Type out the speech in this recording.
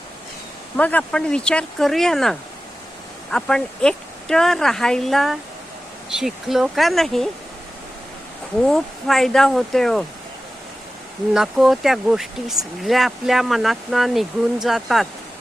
मग आपण विचार करूया ना, आपण एकटं राहायला शिकलो का नाही? खूप फायदा होतोय हो. नको त्या गोष्टी सगळ्या आपल्या मनातनं निघून जातात.